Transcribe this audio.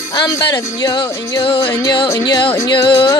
I'm better than you, and you, and you, and you, and you.